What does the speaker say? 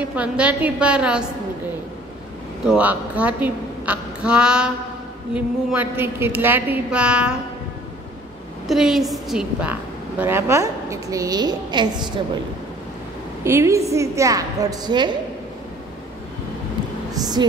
15 ટીપા રસ નીકળે, તો આખા લીંબુમાંથી કેટલા ટીપા? 30 ટીપા, બરાબર? એટલે એ SW. એવી જ રીતે આગળ છે.